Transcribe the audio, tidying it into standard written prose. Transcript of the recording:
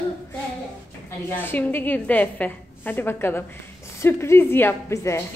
Hadi gel. Şimdi girdi Efe. Hadi bakalım. Sürpriz yap bize.